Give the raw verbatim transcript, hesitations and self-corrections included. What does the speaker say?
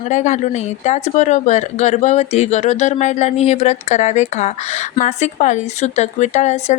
बांगड्या घालू नये. त्याचबरोबर गर्भवती, गरोदर महिलांनी हे व्रत करावे का? मासिक पाळी, सुतक, विटाळ असेल.